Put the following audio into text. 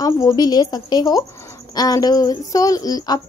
आप वो भी ले सकते हो। एंड सो आप।